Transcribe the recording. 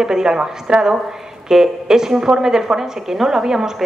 Pedir al magistrado que ese informe del forense, que no lo habíamos